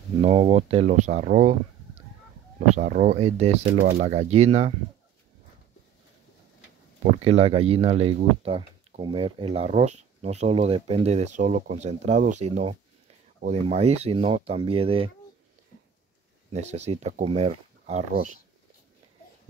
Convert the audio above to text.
No bote los arroz. Los arroz déselo a la gallina, porque la gallina le gusta comer el arroz. No solo depende de solo concentrado, sino o de maíz, sino también de necesita comer arroz.